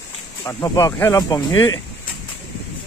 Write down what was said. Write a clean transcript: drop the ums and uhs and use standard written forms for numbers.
An hma bak he lampang hi.